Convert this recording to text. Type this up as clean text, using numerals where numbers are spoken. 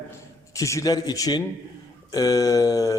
kişiler için.